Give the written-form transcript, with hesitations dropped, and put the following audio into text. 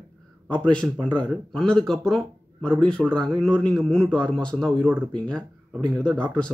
Operation பண்ணுறாரு. பண்ணதுக்கப்புறம் மறுபடியும் சொல்கிறாங்க, இன்னொரு நீங்கள் 3 to 6 மாதம் தான் உயிரோடு இருப்பீங்க அப்படிங்கிறத டாக்டர்ஸ்.